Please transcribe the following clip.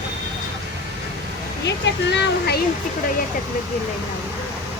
याच्यात नाव आहे, तिकडं याच्यातलं गेलंय नाव.